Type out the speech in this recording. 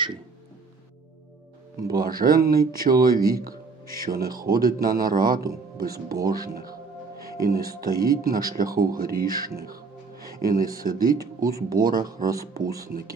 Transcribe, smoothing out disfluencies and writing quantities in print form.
Блаженний чоловік, що не ходить на нараду безбожних, і не стоїть на шляху грішних, і не сидить у зборах розпусників.